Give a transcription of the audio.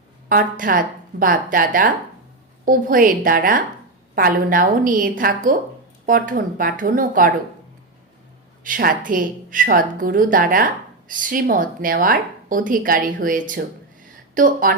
অর্থাৎ বাপদাদা উভয়ের দ্বারা পালনাও নিয়ে থাকো, পঠন পাঠনও করো, সাথে সদ্গুরু দ্বারা শ্রীমত নেওয়ার অধিকারী হয়েছ। তো।